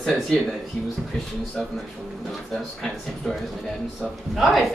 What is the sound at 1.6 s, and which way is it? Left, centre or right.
Speech, centre.